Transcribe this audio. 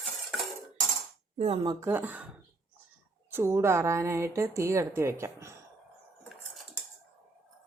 ഇത് നമുക്ക് ചൂടാറാനായിട്ട് തീ കടത്തി വയ്ക്കാം.